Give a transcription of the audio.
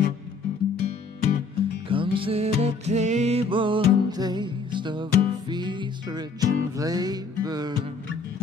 Come sit at table and taste of a feast rich in flavor.